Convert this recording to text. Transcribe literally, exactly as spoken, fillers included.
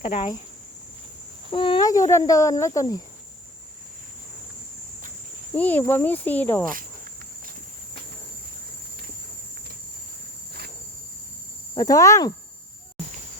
ก็ได้ อืมอยู่เดินเดินๆแล้วตัวนี้ นี่อีกว่ามีสี่ดอก ปะทอง